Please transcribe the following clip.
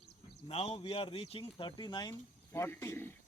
Now we are reaching 39, 40.